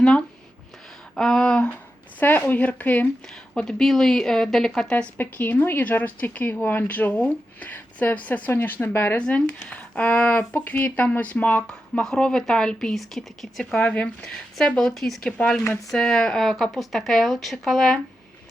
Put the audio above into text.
Це огірки, от білий делікатес Пекіну і жаростійкий Гуанчжоу. Це все сонячний березень. По квітам ось мак, махровий та альпійські такі цікаві. Це балтійські пальми, це капуста кейл чи кале.